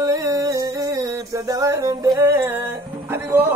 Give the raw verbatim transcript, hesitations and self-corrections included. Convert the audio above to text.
పెద్దవారంటే అదిగో.